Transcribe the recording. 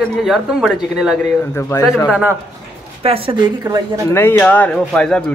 यार तुम बड़े चिकने लग रहे हो। तो भाई सच बताना, पैसे दे के करवाई है ना? नहीं यार, वो फायजा।